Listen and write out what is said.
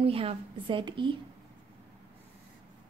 We have ZE.